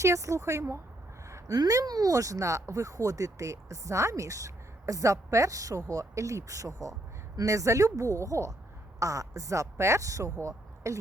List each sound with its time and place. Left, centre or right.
0.0 s speech: right
1.3 s speech: right